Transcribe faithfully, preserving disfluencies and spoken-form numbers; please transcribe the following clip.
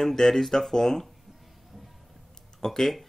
There is the form. Okay.